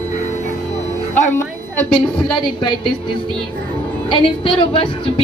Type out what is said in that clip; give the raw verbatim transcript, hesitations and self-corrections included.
Our minds have been flooded by this disease. And instead of us to be